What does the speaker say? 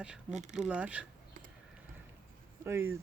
Mutlular. O yüzden.